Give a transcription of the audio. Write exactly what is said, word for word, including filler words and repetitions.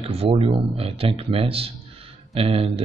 Volume, uh, tank mass, and.